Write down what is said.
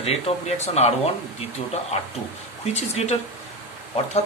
Rate of reaction R1, দ্বিতীয়টা R2, which is greater? অর্থাৎ।